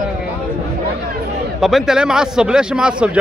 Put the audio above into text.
طب انت ليه معصب؟ ليش معصب؟